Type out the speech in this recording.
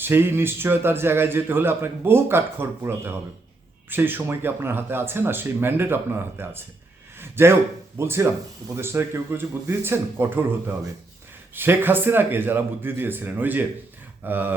সেই নিশ্চয়তার জায়গায় যেতে হলে আপনাকে বহু কাঠখড় পোড়াতে হবে। সেই সময় কি আপনার হাতে আছে না সেই ম্যান্ডেট আপনার হাতে আছে? যাই হোক, বলছিলাম উপদেষ্টারা কেউ কেউ যে বুদ্ধি দিচ্ছেন, কঠোর হতে হবে। শেখ হাসিনাকে যারা বুদ্ধি দিয়েছিলেন, ওই যে